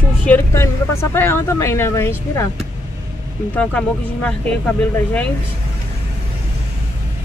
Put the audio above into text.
O cheiro que tá em mim vai passar pra ela também, né? Vai respirar. Então acabou que desmarquei o cabelo da gente.